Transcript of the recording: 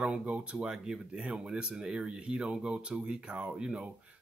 Don't go to, I give it to him. When it's in the area he don't go to, he call, you know.